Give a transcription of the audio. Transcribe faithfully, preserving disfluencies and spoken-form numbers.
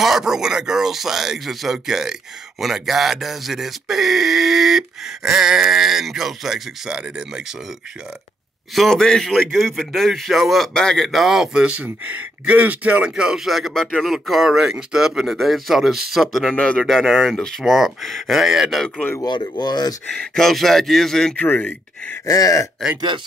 Harper, when a girl sags, it's okay. When a guy does it, it's beep. And Cossack's excited and makes a hook shot. So eventually Goof and Deuce show up back at the office, and Goose telling Cossack about their little car wreck and stuff, and that they saw this something or another down there in the swamp, and they had no clue what it was. Cossack is intrigued. Yeah, ain't that